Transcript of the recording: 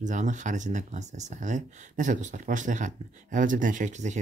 Bucağının xaricində qalan hissə sayılır. Nəsə dostlar, başlayaq həllinə. Əvvəlcə bir dənə şəkil çəkək.